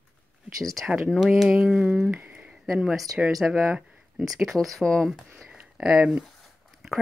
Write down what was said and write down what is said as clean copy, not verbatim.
which is a tad annoying. Then Worst Heroes Ever and Skittles form.